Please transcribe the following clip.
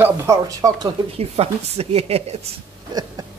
Got a bar of chocolate if you fancy it.